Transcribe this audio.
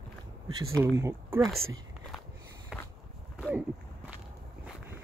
Which is a little more grassy.